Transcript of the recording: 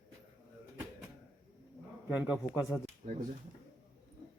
Priyanka focus.